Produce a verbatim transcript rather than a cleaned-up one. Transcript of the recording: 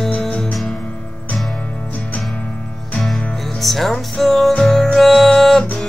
In a town full of robbers.